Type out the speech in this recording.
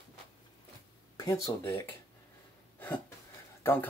Pencil deck. Gone.